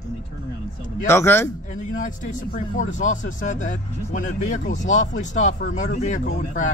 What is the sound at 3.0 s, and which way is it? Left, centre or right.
Speech, left.